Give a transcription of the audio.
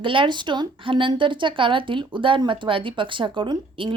ग्लॅडस्टोन हा नंतरच्या काळातील उदारमतवादी पक्षाकडून.